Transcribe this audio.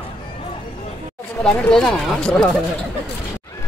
ಅಂಗಡಿ.